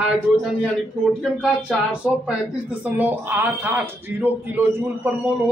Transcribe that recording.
Hydrogen यानी protium का 435.880 kilo joule पर मोल।